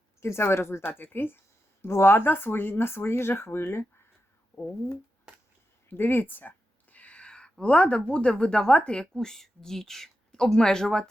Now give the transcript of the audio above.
Кінцевий результат який? Влада на своїй же хвилі. О, дивіться. Влада буде видавати якусь діч, обмежувати.